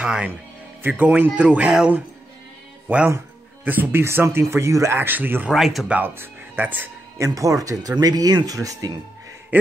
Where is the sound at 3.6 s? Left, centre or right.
Right.